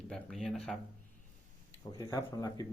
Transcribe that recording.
แบบนี้นะครับ โอเคครับสำหรับคลิป